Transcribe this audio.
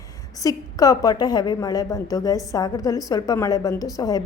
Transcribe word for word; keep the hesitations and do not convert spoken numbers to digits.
ಸಿಕ್ಕಾಪಟ್ಟೆ ಹೆವಿ ಮಳೆ ಬಂತು ಗೈಸ್. ಸಾಗರದಲ್ಲಿ ಸ್ವಲ್ಪ ಮಳೆ ಬಂತು. ಸೊ.